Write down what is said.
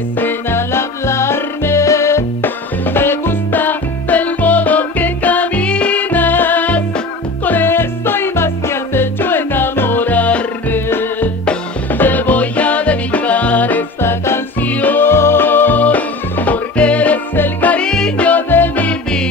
Al hablarme, me gusta del modo que caminas, con eso y más me has hecho enamorarme. Te voy a dedicar esta canción, porque eres el cariño de mi vida.